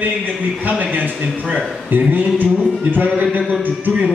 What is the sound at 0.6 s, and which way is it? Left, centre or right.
A man's voice, right.